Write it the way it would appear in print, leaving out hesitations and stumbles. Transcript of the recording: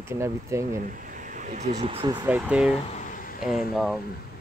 And everything, and it gives you proof right there. And